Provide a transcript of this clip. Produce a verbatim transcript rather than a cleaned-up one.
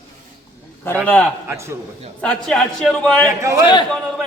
खरडा. आठशे रुपये. सातशे आठशे रुपये, एकावन्न रुपये.